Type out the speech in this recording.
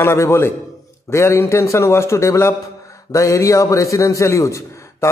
বানাবে বলে। Their intention was to develop the area of residential use.